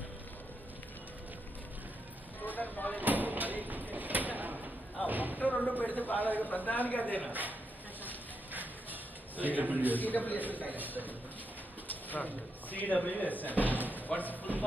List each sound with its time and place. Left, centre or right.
2.5 s vehicle: left
3.0 s a sound: right
5.7 s a sound: left
6.4 s a woman's voice: left
9.4 s a man's voice: right
9.9 s a woman's voice: left
11.9 s pigeon: left
12.7 s a woman's voice: left
13.9 s slam: left